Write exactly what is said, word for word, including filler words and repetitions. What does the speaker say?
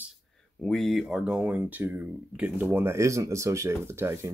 We are going to get into one that isn't associated with the tag team.